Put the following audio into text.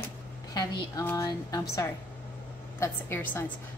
Heavy on, I'm sorry, that's air signs.